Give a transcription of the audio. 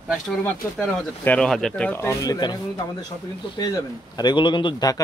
প্রাইসটা হলো মাত্র 13,000 টাকা। 13,000 টাকা, অনলি 13। কিন্তু আমাদের শপে কিন্তু পেয়ে যাবেন। আর এগুলো কিন্তু ঢাকা।